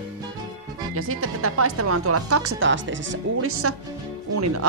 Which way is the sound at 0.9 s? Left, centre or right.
Right.